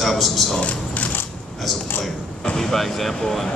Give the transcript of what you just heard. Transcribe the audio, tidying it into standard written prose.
Established himself as a player. Lead by example and.